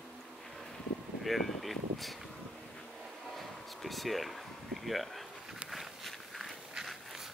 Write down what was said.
Väldigt speciell miljö.